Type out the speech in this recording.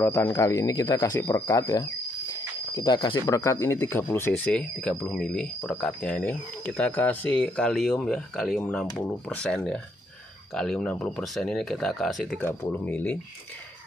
Penyemprotan kali ini kita kasih perekat ya. Kita kasih perekat ini 30 cc, 30 mili perekatnya ini. Kita kasih kalium ya, kalium 60% ya. Kalium 60% ini kita kasih 30 mili.